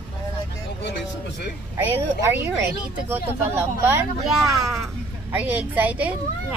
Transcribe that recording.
Are you ready to go to Balamban? Yeah. Are you excited? Yeah.